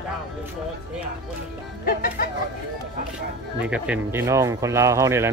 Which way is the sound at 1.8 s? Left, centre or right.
Left.